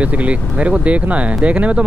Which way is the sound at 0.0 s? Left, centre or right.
Right.